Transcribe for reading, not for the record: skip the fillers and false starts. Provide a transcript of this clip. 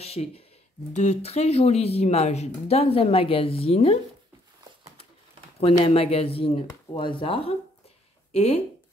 De très jolies images dans un magazine. Prenez un magazine au hasard et